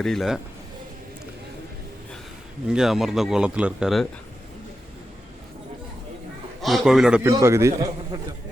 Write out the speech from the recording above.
தெரியல. இங்கே அமர்ந்த கோலத்தில் இருக்கார். இந்த கோவிலோட பின்பகுதி.